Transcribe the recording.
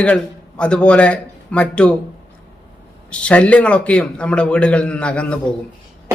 അതുപോലെ മറ്റു ശല്യങ്ങളൊക്കെയും നമ്മുടെ വീടുകളിൽ നിന്ന് അകന്നു പോകും.